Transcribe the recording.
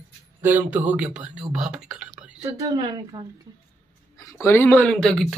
गर्म तो हो गया पानी, वो भाप निकल रहा पानी से। तो दो ना निकाल के। हमको नहीं मालूम था कि।